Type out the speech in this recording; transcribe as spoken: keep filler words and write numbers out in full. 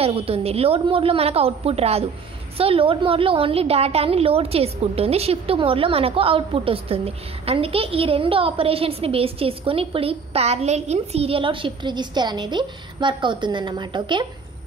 జరుగుతుంది. లోడ్ మోడ్లో మనకు అవుట్పుట్ రాదు. సో లోడ్ మోడ్లో ఓన్లీ డేటాని లోడ్ చేసుకుంటుంది, షిఫ్ట్ మోడ్లో మనకు అవుట్పుట్ వస్తుంది. అందుకే ఈ రెండు ఆపరేషన్స్ని బేస్ చేసుకొని ఇప్పుడు ఈ parallel in serial out shift register అనేది వర్క్ అవుతుందన్నమాట. ఓకే.